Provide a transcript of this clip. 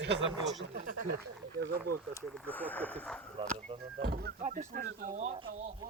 Я забув, так я люблю фоткати.